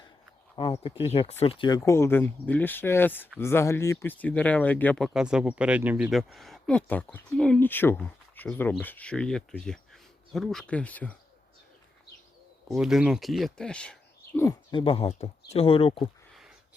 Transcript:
А таких як сорт, як Golden Delicious, взагалі пусті дерева, як я показував в попередньому відео. Ну так от, ну нічого, що зробиш, що є, то є. Грушки все. Поодинокі є теж. Ну, небагато. Цього року.